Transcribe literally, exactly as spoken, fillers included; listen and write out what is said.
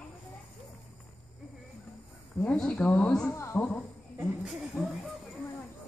There she goes. Oh.